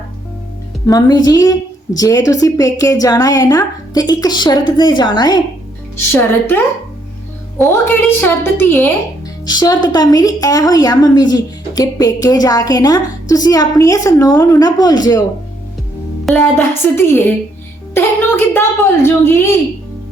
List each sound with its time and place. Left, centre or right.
0.9 s a woman's voice: centre
7.6 s a woman's voice: centre
16.2 s a woman's voice: centre